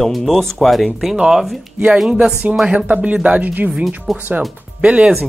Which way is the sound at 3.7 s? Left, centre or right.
Centre.